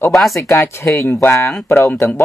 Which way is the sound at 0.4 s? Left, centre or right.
Left.